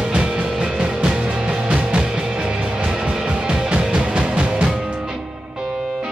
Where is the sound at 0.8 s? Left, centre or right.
Right.